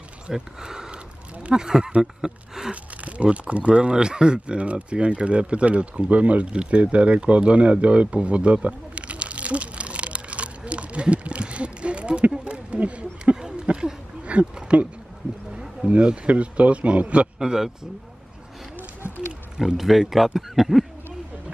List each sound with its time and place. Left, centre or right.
0.3 s speech: centre
2.7 s a man's voice: right
6.5 s a sound: right
14.2 s speech: right
15.9 s a man's voice: right
17.4 s a man's voice: centre
19.6 s speech: centre